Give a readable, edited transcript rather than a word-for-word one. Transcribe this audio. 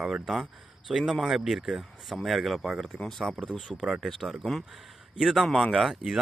தான். ஸோ இந்த மாங்காய் எப்படி இருக்குது? செம்மையாக இருக்குல்ல பார்க்குறதுக்கும் சாப்பிட்றதுக்கும் சூப்பராக டேஸ்ட்டாக இருக்கும். இதுதான் மாங்காய். இதுதான்.